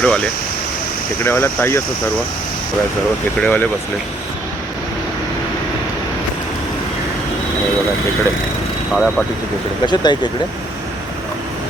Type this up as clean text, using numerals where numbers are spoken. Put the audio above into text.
खेकडेवाले, खेकडेवाल्या ताई असं सर्व. बघा, सर्व खेकडेवाले बसले. हे बघा खेकडे, काळ्या पाटीचे खेकडे. कसे ताई खेकडे?